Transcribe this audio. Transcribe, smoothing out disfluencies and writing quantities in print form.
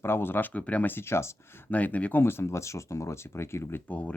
Справу з Рашкою прямо сейчас, навіть не в якомусь там 26-му році, про який люблять поговорити.